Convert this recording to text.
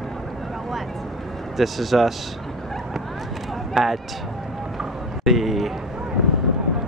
What? This is us at the